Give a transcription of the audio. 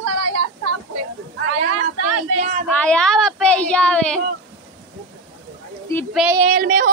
Allá está, pues. Allá está, Allá va Pey llave. Si Pey es el mejor.